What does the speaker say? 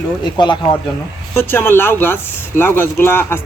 এই কলা খাওয়ার জন্য। হচ্ছে আমার লাউ গাছ, লাউ গাছগুলা।